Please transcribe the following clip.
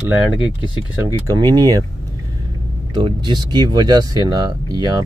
Land की किसी किस्म की कमी नहीं है, तो जिसकी वजह से ना यहाँ।